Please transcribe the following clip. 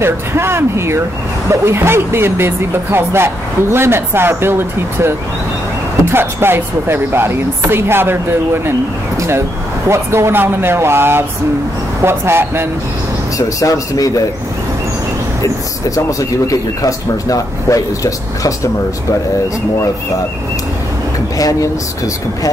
Their time here, but we hate being busy because that limits our ability to touch base with everybody and see how they're doing and, you know, what's going on in their lives and what's happening. So it sounds to me that it's almost like you look at your customers not quite as just customers, but as more of companions, because